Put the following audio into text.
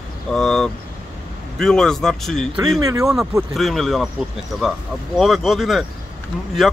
Bilo je, znači, 3 miliona putnika. 3 miliona putnika, da. A ove godine, iako